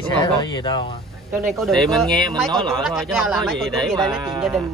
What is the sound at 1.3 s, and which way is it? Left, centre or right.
Speech, centre.